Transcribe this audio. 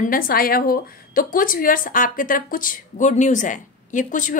आया हो, तो कुछ व्यूअर्स आपके तरफ कुछ गुड न्यूज़ है। ये कुछ।